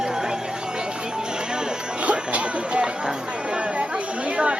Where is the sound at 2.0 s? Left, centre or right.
Right.